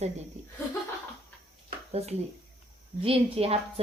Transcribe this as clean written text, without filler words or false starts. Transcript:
चड्डी ती तसली जीनची हाफ.